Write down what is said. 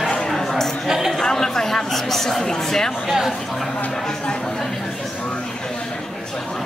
I don't know if I have a specific example.